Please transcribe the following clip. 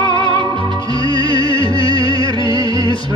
길이.